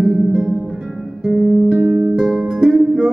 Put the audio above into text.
You know.